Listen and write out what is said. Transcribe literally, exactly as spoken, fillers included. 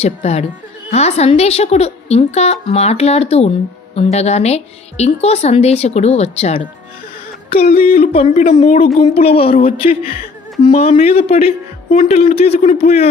చెప్పాడు. ఆ సందేశకుడు ఇంకా మాట్లాడుతూ ఉండగానే ఇంకో సందేశకుడు వచ్చాడు. కల్దీయులు పంపిన మూడు గుంపుల వారు వచ్చి మా మీద పడి ఒంటెలను తీసుకుని పోయారు.